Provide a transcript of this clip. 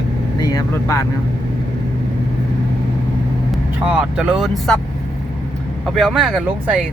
นี่ครับรถบ้านครับ ชอดเจริญทรัพย์ เอาไปเอามากันลงใส่